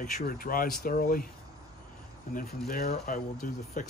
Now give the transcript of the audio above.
Make sure it dries thoroughly, and then from there I will do the fix.